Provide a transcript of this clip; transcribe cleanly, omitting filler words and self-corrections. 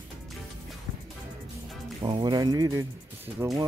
Well, what I needed. This is the one.